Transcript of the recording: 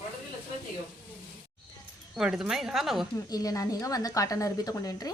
ಹೊಡೆದ ಮೈಗ ಹಾಲವು. ಇಲ್ಲಿ ನಾನೀಗ ಒಂದು ಕಾಟನ್ ಅರ್ಬಿ ತೊಗೊಂಡೇನ್ರಿ.